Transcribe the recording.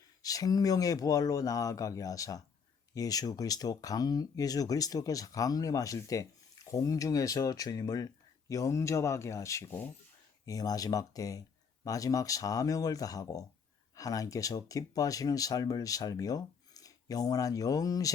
생명의 부활로 나아가게 하사 예수 그리스도께서 강림하실 때 공중에서 주님을 영접하게 하시고 이 마지막 때 마지막 사명을 다하고 하나님께서 기뻐하시는 삶을 살며 영원한 영생.